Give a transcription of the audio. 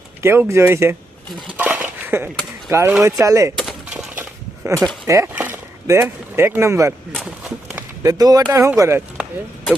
કેવું જોઈ છે? કાળું હોય ચાલે. હે તે એક નંબર. તે તું વટાણ શું કરે? તો?